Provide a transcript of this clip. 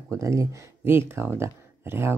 Dalje, vi kao da reagujete.